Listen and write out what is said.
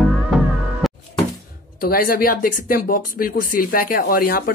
तो गाइस अभी आप देख सकते हैं बॉक्स बिल्कुल सील पैक है और यहाँ पर।